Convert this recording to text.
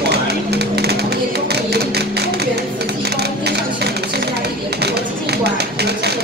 馆。叶宗明，中原慈济宫天上圣母圣驾莅临佛陀纪念馆，由郑。